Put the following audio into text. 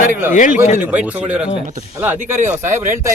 ಹೇಳಿ. ಬೈಟ್ ತಗೊಳ್ಳಿರಂತೆ. ಅಲ್ಲ, ಅಧಿಕಾರಿ ಸಾಹೇಬ್ರು ಹೇಳ್ತಾ.